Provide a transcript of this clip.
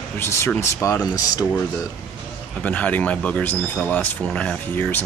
There's a certain spot in this store that I've been hiding my boogers in for the last 4.5 years.